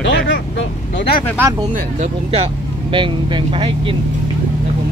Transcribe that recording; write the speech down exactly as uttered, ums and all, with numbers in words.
เดี๋ยวเดี๋ยวเดี๋ยวได้ไปบ้านผมเนี่ยเดี๋ยวผมจะแบ่งแบ่งไปให้กินเดี๋ยวผม